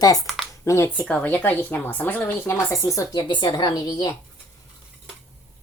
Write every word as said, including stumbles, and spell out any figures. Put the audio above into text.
Тест. Мені от цікаво, яка їхня маса. Можливо, їхня маса сімсот п'ятдесят грамів і є.